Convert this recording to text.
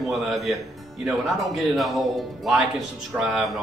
One of you, you know, and I don't get in a whole like and subscribe and